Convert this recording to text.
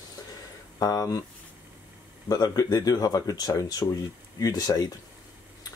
But they're good, they do have a good sound, so you decide.